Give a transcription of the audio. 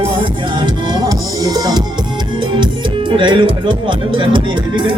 อย่าน้อยใจ ผู้ใดลุกกันว่าก่อนน้ำกันวันนี้ให้มีเงิน